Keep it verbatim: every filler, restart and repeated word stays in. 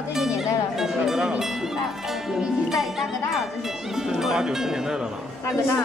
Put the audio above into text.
这个年代了，大哥大了，大，已经大大哥大了，这是。这是八九十年代的了。大哥大。